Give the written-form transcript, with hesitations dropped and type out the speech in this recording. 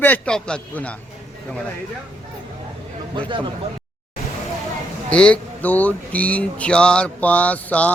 Best of लक पुन्हा तुम्हाला. Best of luck. 1, 2, 3, 4, 5, 6.